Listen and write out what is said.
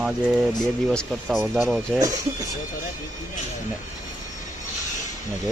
આજે 2 દિવસ કરતાં વધારો છે. અને.